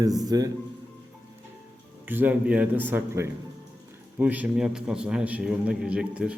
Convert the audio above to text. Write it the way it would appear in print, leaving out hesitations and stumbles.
Güzel bir yerde saklayın. Bu işlemi yaptıktan sonra her şey yoluna girecektir.